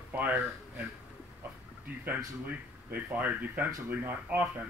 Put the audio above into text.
Fire and defensively, they fire defensively, not offensively.